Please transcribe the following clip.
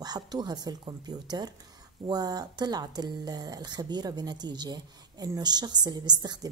وحطوها في الكمبيوتر، وطلعت الخبيرة بنتيجة إنه الشخص اللي بيستخدم.